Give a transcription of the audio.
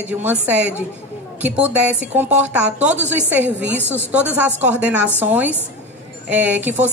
Uma sede que pudesse comportar todos os serviços, todas as coordenações, que fosse.